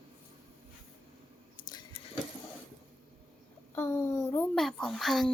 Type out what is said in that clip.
รูปแบบของพลัง